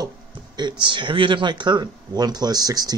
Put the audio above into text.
It's heavier than my current OnePlus 6T.